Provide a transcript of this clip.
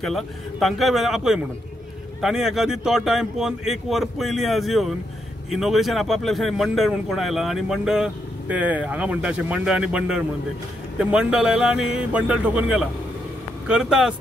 केला, तांकांय आपय म्हणून. तांणी एखादी तो टायम पळोवन एक वर पयलीं आज येवन इनॉग्रेशन आपापल्या मंडळ म्हूण कोण आयला आनी मंडळ ते हांगा म्हणटा अशें मंडळ आनी बंडळ म्हणून ते मंडळ आयला आनी बंडल ठोकून गेला. करता.